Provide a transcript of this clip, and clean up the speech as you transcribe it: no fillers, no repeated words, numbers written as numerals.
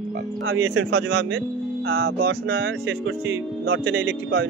পারবো। আমি SM Sajib Ahmed, পড়াশোনা শেষ করছি north China electric power.